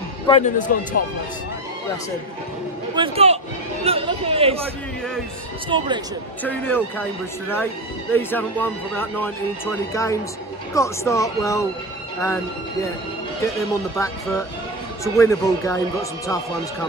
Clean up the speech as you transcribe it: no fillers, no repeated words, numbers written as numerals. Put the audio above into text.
Brendan has gone topless. Bless him. We've got, look at this. Score prediction. 2-0 Cambridge today. These haven't won for about 19, 20 games. Got to start well and yeah, get them on the back foot. It's a winnable game. Got some tough ones coming.